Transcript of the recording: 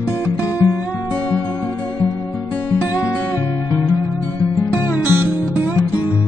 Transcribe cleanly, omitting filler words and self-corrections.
(no speech)